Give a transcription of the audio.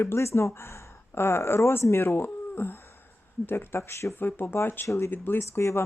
Приблизно розміру, так, щоб ви побачили, відблискує вам.